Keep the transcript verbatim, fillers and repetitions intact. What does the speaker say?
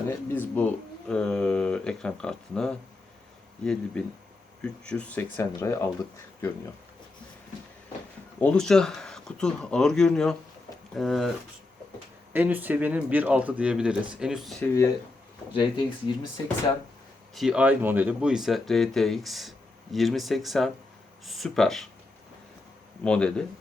Biz bu e, ekran kartını yedi bin üç yüz seksen liraya aldık görünüyor. Oldukça kutu ağır görünüyor. Ee, en üst seviyenin bir altı diyebiliriz. En üst seviye R T X yirmi seksen Ti modeli. Bu ise R T X yirmi seksen Super modeli.